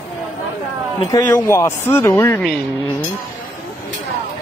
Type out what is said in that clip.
你可以有瓦斯炉玉米。